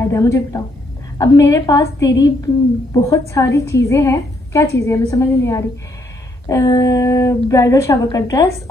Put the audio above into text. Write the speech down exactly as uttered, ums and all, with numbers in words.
है मुझे बताओ। अब मेरे पास तेरी बहुत सारी चीज़ें हैं, क्या चीज़ें हैं मुझे समझ नहीं आ रही। ब्राइडल शावर का ड्रेस।